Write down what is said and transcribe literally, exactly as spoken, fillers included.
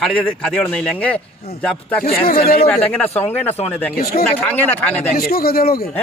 खदेड़ नहीं लेंगे जब तक चैन से नहीं बैठेंगे, ना सोएंगे ना सोने देंगे, ना खाएंगे ना खाने देंगे। किसको खदेड़ोगे?